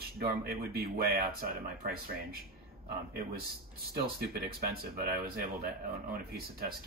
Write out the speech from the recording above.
It would be way outside of my price range. It was still stupid expensive, but I was able to own a piece of Teskey.